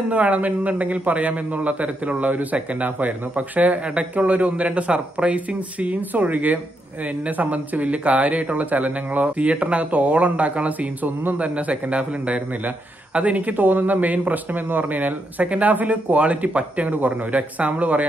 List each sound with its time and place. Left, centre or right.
0.1 s speech: right